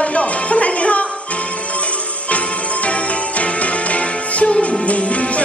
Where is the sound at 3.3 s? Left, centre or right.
Left.